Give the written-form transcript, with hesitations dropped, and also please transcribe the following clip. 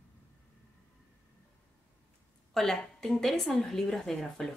Hola, ¿te interesan los libros de grafología?